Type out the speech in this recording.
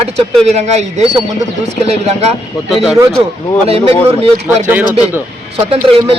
చెప్పే విధంగా, ఈ దేశం ముందుకు దూసుకెళ్లే విధంగా నేను ఈరోజు మన ఎమ్మిగనూరు నియోజకవర్గం నుండి స్వతంత్ర ఎమ్మెల్యే.